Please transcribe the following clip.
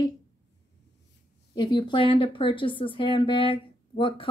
If you plan to purchase this handbag, what